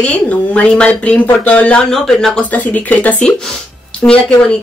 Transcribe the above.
Bien, un animal print por todos lados, ¿no? Pero una cosa así discreta así. Mira qué bonito.